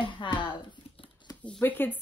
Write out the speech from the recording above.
I have Wicked.